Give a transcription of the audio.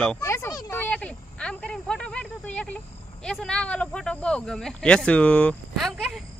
યેસુ, તું એકલી આમ કરીને ફોટો પાડ તો તું એકલી. યેસુ ના વાલો ફોટો બહુ ગમે. યેસુ. આમ કર.